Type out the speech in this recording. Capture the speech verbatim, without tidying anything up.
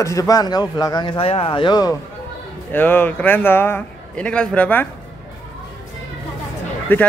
Di depan, kamu belakangnya saya. Ayo. Yo, keren toh. Ini kelas berapa? Tiga.